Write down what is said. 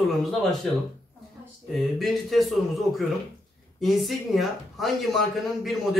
Sorularımızla başlayalım. Birinci test sorumuzu okuyorum. Insignia hangi markanın bir modeli?